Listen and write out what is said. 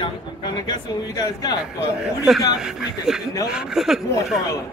I'm kind of guessing who you guys got, but who do you got this weekend? Canelo or Charlo?